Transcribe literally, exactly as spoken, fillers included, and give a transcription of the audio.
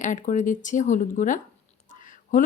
Add করে দিচ্ছি হলুদ গুঁড়া। হলুদ।